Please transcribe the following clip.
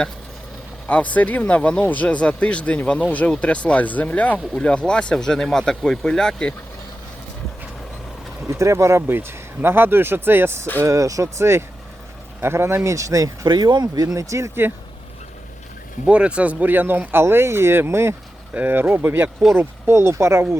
А все рівно воно вже за тиждень, воно вже утряслась земля, уляглася, вже нема такої пиляки. І треба робити. Нагадую, що цей агрономічний прийом, він не тільки бореться з бур'яном, але й ми робимо як полупарову.